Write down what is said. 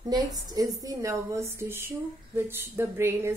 Next is the nervous tissue, which the brain is.